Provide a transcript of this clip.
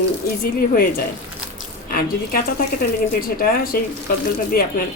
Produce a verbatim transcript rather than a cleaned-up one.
Easily হয়ে যায়। আর যদি কাঁচা থাকে তাহলে কিন্তু সেটা সেই কদবেলটা দিয়ে আপনার।